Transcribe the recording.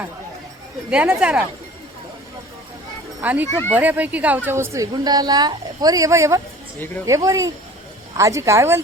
द्या ना चारा. आणि इकडं बऱ्यापैकी गावच्या वस्तू आहे गुंडाला. पोरी, हे बघ, हे बघ, हे पोरी, आजी काय बोल.